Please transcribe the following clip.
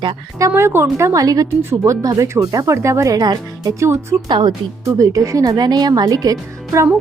त्यामुळे कोणत्या मालिकेतून सुबोध भावे छोट्या पडद्यावर येणार याची उत्सुकता होती. तू भेटशी नव्याने या मालिकेत प्रमुख.